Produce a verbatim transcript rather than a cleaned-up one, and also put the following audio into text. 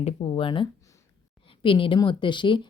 പോവുകയാണ്. പിന്നീട് മുത്തശ്ശി.